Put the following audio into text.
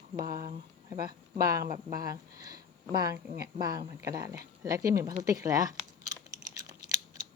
บางเห็นปะบางแบบบาง บางอย่างเงี้ยบางเหมือนกระดาษเลย และที่เหมือนพลาสติกเลยอะ